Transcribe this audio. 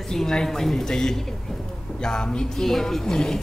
จริงอะไรจริง จี ยามิ PG.